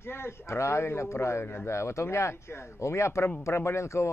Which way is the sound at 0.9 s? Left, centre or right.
Left.